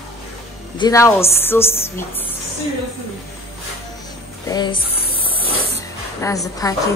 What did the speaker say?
Dinner was so sweet. Seriously. That's the package.